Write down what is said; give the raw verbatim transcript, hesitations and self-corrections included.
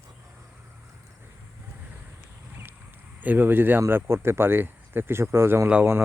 এইভাবে যদি আমরা করতে পারি তো কৃষকরাও যেমন লাভবান।